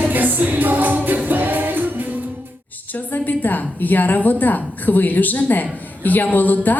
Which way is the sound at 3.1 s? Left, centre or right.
Left.